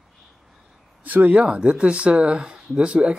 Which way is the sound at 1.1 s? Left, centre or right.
Right.